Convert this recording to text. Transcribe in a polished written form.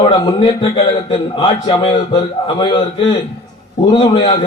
முன்னேற்ற கழகத்தின் ஆட்சி அமைவதற்கு உறுதுணையாக.